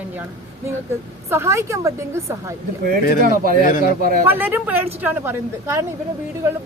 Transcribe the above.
തന്നെയാണ്. നിങ്ങൾക്ക് സഹായിക്കാൻ പറ്റുമെങ്കിൽ സഹായിക്കുക. പേടിച്ചിട്ടാണോ പല ആൾക്കാർ പറയാ? പലരും പേടിച്ചിട്ടാണ് പറയുന്നത്. കാരണം ഇവരുടെ വീടുകളിൽ.